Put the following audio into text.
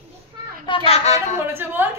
ক্যামেরাটা ধরেছে বল।